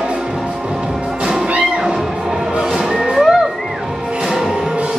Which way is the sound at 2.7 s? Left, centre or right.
Centre.